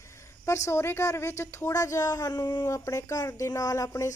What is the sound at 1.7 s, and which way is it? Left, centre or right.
Speech, left.